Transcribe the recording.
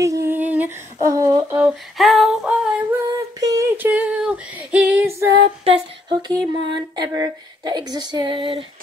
Oh, oh, how I love Pichu. He's the best Pokemon ever that existed.